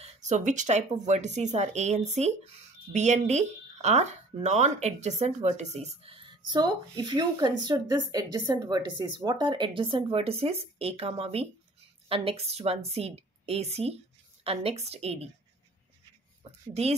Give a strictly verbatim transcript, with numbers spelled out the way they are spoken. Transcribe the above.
So which type of vertices are A and C? B and D are non-adjacent vertices. So if you consider this adjacent vertices, what are adjacent vertices? A comma B, and next one C, A C, and next A D. These